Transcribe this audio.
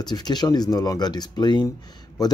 Notification is no longer displaying, but